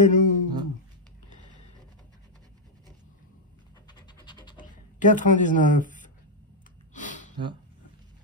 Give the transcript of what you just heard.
Nous. 99.